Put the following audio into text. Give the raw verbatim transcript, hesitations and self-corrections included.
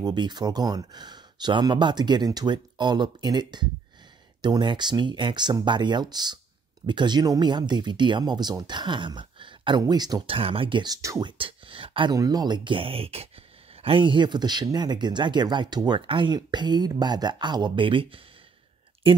Will be foregone. So I'm about to get into it, all up in it. Don't ask me, ask somebody else. Because you know me, I'm Davey D. I'm always on time. I don't waste no time. I get to it. I don't lollygag. I ain't here for the shenanigans. I get right to work. I ain't paid by the hour, baby. In